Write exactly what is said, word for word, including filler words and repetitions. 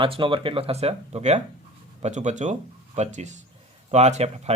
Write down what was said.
પાંચનો વર્ગ કેટલો થશે? તો કે પચું પચું પચીસ. તો આ છે આપણે.